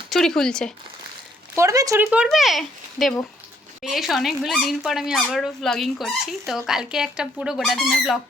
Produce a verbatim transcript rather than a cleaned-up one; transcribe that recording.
চুড়ি খুলছে, পড়বে চুড়ি পড়বে, দেবো। বেশ অনেকগুলো দিন পর আমি আবারও ভ্লগিং করছি। তো কালকে একটা পুরো গোটা দিনের ভ্লগ।